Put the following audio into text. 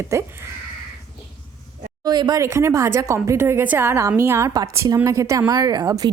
খেতে। তো এবার এখানে ভাজা কমপ্লিট হয়ে গেছে, আর আমি আর পারছিলাম না খেতে, আমার।